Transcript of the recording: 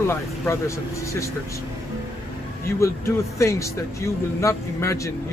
Life, brothers and sisters. You will do things that you will not imagine.